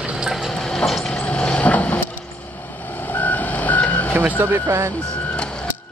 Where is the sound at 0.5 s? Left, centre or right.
Centre.